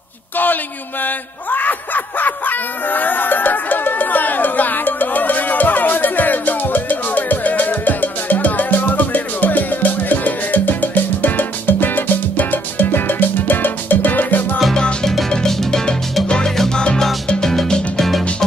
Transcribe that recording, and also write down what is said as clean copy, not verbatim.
She's calling you, man.